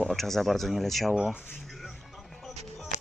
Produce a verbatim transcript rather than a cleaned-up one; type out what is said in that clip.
Po oczach za bardzo nie leciało.